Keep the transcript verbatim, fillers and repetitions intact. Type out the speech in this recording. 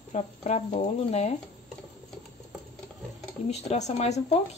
Pra, pra bolo, né? E misturar só mais um pouquinho.